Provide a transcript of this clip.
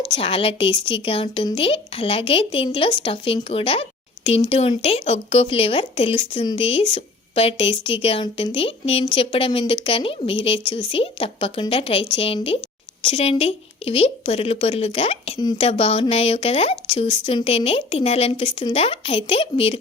చాలా టేస్టీగా ఉంటుంది. అలాగే దీంట్లో స్టఫింగ్ కూడా తింటూ ఉంటే ఒక్కో ఫ్లేవర్ తెలుస్తుంది. సూపర్ టేస్టీగా ఉంటుంది. నేను చెప్పడం ఎందుకు కానీ మీరే చూసి తప్పకుండా ట్రై చేయండి. చూడండి, ఇవి పొరలు పొరలుగా ఎంత బాగున్నాయో కదా, చూస్తుంటేనే తినాలనిపిస్తుందా? అయితే మీరు